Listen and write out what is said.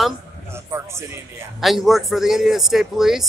Park City, Indiana. And you work for the Indiana State Police?